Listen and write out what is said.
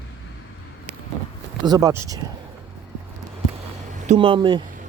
Zobaczcie. Tu mamy.